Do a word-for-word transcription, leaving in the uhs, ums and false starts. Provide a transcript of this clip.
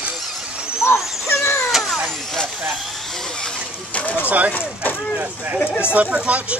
Oh, come on! How do you adjust that? I'm sorry? How do you adjust that? The slipper clutch?